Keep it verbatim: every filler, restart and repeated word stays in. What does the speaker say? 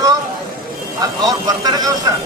ಅವ್ರ ಬರ್ತಡೇ ದಿವಸ.